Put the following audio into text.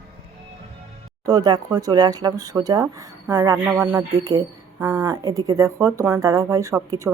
তো দেখো চলে আসলাম সোজা রান্না বান্নার দিকে। এদিকে দেখো তোমার দাদাভাই সব কিছু।